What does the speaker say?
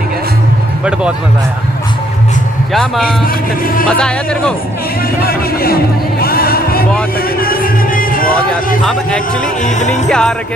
है, बट बहुत मज़ा आया। क्या माँ मज़ा आया तेरे को? बहुत बहुत यार। हम एक्चुअली इवनिंग के आ रखे।